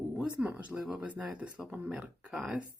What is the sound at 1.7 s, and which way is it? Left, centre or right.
Speech, right.